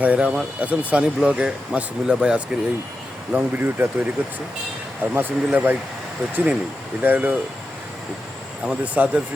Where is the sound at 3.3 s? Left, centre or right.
Right.